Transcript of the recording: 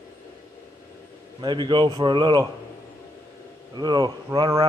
Maybe go for a little run around.